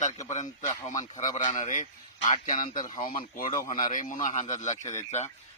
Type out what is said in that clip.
तारखेपर्यंत हवामान खराब राहणार आहे. 8च्या नंतर हवामान कोरडं होणार आहे, म्हणून हा अंदाज लक्षात द्यायचा.